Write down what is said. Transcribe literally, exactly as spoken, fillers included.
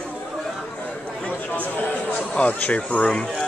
It's an odd shaped room.